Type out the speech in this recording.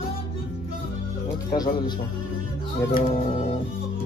Κοιτάζω άλλο λίσμα. Για το.